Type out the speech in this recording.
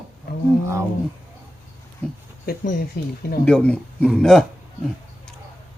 เอา เป็ดมือสี่พี่น้อง เดี๋ยวนี้เด้อ